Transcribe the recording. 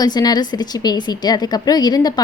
கொஞ்ச நேரம் சிரித்து பேசிட்டு அதுக்கப்புறம் இருந்த.